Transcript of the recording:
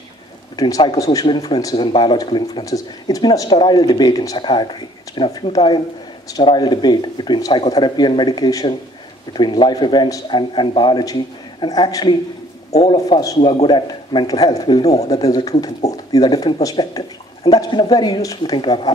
Between psychosocial influences and biological influences. It's been a sterile debate in psychiatry. It's been a futile, sterile debate between psychotherapy and medication, between life events and biology. And actually, all of us who are good at mental health will know that there's a truth in both. These are different perspectives. And that's been a very useful thing to have happened.